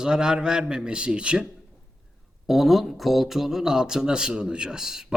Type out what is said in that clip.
Zarar vermemesi için onun koltuğunun altına sığınacağız.